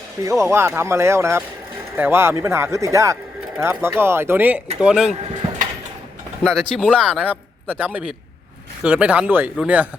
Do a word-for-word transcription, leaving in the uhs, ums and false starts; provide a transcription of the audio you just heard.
พี่เขาบอกว่าทำมาแล้วนะครับ แต่ว่ามีปัญหาคือติดยากนะครับ แล้วก็ไอ้ตัวนี้อีกตัวหนึ่ง น่าจะชิมูล่านะครับแต่จำไม่ผิด เกิดไม่ทันด้วยรุ่นเนี้ย